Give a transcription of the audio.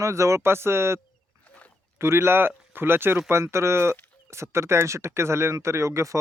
जवळपास तुरीला फुलाचे रूपांतर 70 ते 80% झाल्यानंतर योग्य.